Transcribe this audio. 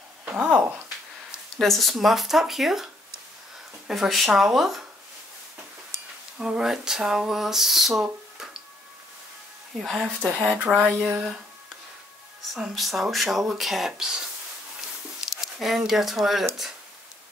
Wow, there's a bathtub here with a shower. Alright, towel, soap. You have the hairdryer, some shower caps, and their toilet.